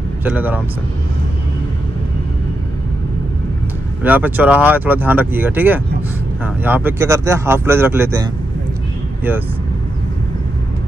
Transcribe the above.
चलने दो आराम से। यहाँ पे चौराहा है, थोड़ा ध्यान रखिएगा, ठीक है। हाँ, यहाँ पे क्या करते हैं, हाफ क्लच रख लेते हैं। यस।